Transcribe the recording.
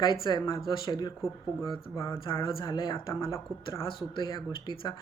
आहे, माझं शरीर खूप जाडं झालं आहे, आता मला खूप त्रास होतो ह्या गोष्टीचा.